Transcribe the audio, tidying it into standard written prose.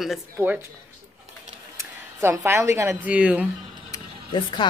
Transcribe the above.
This porch. So I'm finally gonna do this.